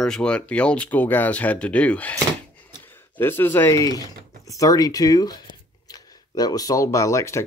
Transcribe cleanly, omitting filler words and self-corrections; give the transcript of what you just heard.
Here's what the old school guys had to do. This is a 32 that was sold by Lextech